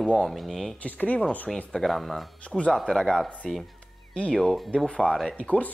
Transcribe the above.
Uomini ci scrivono su Instagram: scusate ragazzi, io devo fare i corsi.